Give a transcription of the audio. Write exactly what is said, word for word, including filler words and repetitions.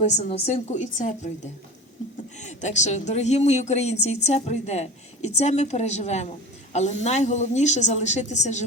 Написано: "Синку, і це пройде". Так що, дорогі мої українці, і це пройде, і це ми переживемо. Але найголовніше — залишитися живими.